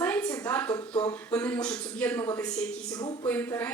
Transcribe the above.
Да, тобто вони можуть об'єднуватися якісь групи інтересів.